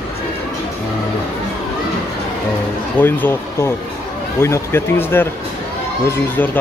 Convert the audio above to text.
Оюн зоокто ойнотуп кетиңиздер өзүңүздөр.